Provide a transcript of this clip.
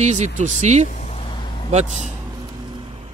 Easy to see, but.